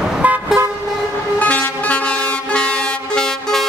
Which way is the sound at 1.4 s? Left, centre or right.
Centre.